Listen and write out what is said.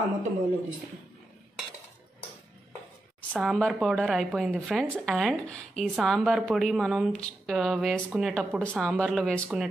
మొత్తం బౌల్లోకి తీస్తాను. సాంబార్ పౌడర్ అయిపోయింది ఫ్రెండ్స్. అండ్ ఈ సాంబార్ పొడి మనం వేసుకునేటప్పుడు, సాంబార్లో వేసుకునేటప్పుడు.